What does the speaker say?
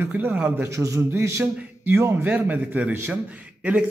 Moleküler halde çözündüğü için iyon vermedikleri için.